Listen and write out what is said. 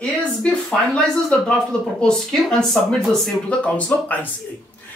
ASB finalizes the draft of the proposed scheme and submits the same to the Council of ICAI.